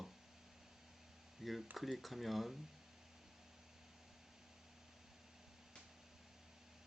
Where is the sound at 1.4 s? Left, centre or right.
Centre.